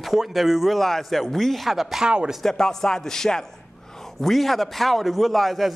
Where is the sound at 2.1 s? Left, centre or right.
Centre.